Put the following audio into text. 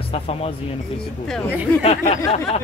Está famosinha no Facebook. Então.